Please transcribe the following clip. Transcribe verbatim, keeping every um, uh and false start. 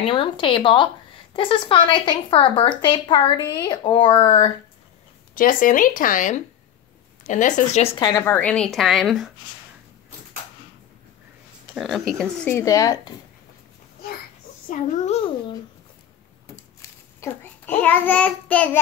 Dining room table. This is fun, I think, for a birthday party or just any time. And this is just kind of our anytime. I don't know if you can see that. Yummy.